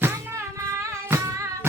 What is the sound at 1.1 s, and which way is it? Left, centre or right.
Music, right.